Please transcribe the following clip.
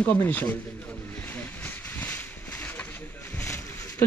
Combination. তো।